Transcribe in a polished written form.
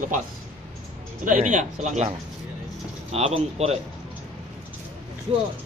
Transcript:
Lepas. Udah ininya selangnya. Selang. Nah, abang korek.